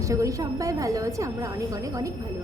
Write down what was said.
আশা করি সবাই ভালো আছে, আমরা অনেক অনেক অনেক ভালো।